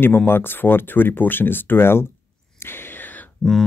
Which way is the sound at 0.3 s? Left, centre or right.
Left.